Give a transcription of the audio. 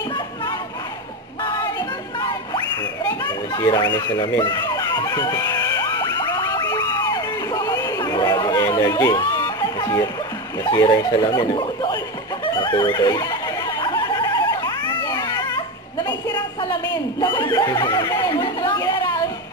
Nasira na yung salamin. Grabe energy. Nasira yung salamin. Oh. Naputol. Yes! Na may sirang salamin. Na may sirang salamin.